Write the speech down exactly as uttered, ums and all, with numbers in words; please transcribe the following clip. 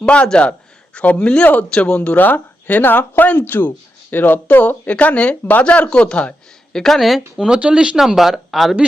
বাজার। সব মিলিয়ে হচ্ছে বন্ধুরা হেনা হোয়েনচু, এর অর্থ এখানে বাজার কোথায়। এখানে উনচল্লিশ নাম্বার আরবি।